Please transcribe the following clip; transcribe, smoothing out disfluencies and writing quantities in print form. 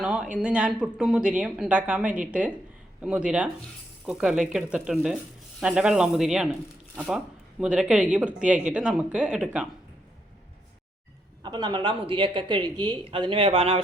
ഇന്ന് ഞാൻ പുട്ടും മുതിരയും ഉണ്ടാക്കാൻ വേണ്ടിയിട്ട് മുതിര കുക്കറിലേക്ക് എടുത്തിട്ടുണ്ട്. നല്ല വെള്ളം മുതിരയാണ്. അപ്പോൾ മുതിര കഴുകി വൃത്തിയാക്കിയിട്ട് നമുക്ക് എടുക്കാം. അപ്പോൾ നമ്മളുടെ മുതിരയൊക്കെ കഴുകി അതിന് വേവാൻ.